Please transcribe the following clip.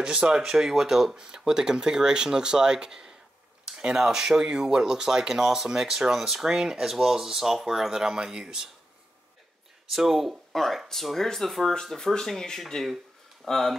I just thought I'd show you what the configuration looks like, and I'll show you what it looks like in AwesomeMixer on the screen, as well as the software that I'm going to use. So, alright, so here's the first thing you should do.